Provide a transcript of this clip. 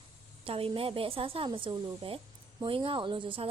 ဒါပေမဲ့ဘယ်အစားအစာမဆိုလိုပဲမုန့်ဟင်းခါးကိုအလွန်ကျွံစား